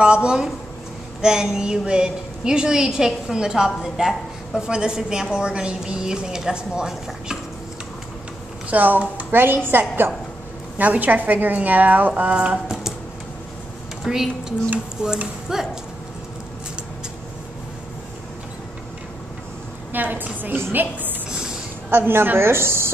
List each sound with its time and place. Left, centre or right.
0.0 s a woman's voice: centre
8.6 s a woman's voice: right
10.8 s a woman's voice: right
12.1 s speech: right
12.4 s a sound: centre
14.0 s a woman's voice: centre
19.9 s a woman's voice: right